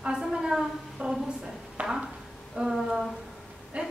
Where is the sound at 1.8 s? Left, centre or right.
Right.